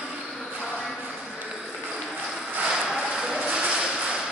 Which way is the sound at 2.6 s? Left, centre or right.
Centre.